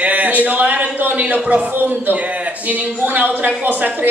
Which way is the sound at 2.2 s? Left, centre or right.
Right.